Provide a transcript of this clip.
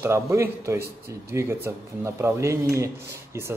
Рабы, то есть двигаться в направлении и